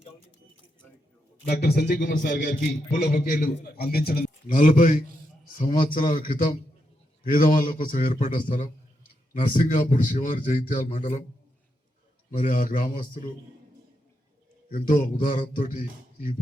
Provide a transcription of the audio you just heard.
Doctor Sanjay Kumar sir గారికి పూల బొకేలు అందించడం. 40 సంవత్సరాల క్రితం పేదవాళ్ళ కోసం ఏర్పడ్డ స్థలం నర్సింగాపూర్ శివారు జగిత్యాల మండలం. మరి ఆ గ్రామస్తులు ఎంతో ఉదారంతో ఈ